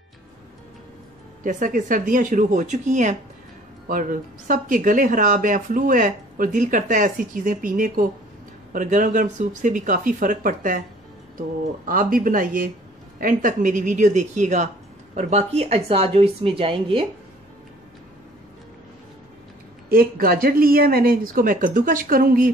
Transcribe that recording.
जैसा कि सर्दियां शुरू हो चुकी हैं और सबके गले ख़राब हैं, फ्लू है और दिल करता है ऐसी चीज़ें पीने को, और गरम गरम सूप से भी काफ़ी फ़र्क पड़ता है। तो आप भी बनाइए, एंड तक मेरी वीडियो देखिएगा। और बाकी अज्जा जो इसमें जाएंगे, एक गाजर ली है मैंने जिसको मैं कद्दूकश करूंगी।